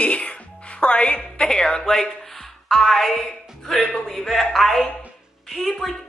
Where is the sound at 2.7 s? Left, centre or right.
Centre.